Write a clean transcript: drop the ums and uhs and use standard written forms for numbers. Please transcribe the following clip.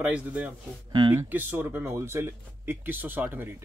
Price दे दें आपको 2100 रुपए में होलसेल, 2160 में रिटेल।